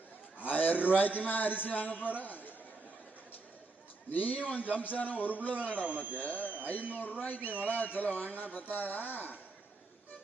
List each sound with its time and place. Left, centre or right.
0.4 s a sound: left
0.9 s speech: left
4.1 s speech: left
5.8 s speech: right
6.1 s speech: left
6.4 s speech: right
7.2 s speech: left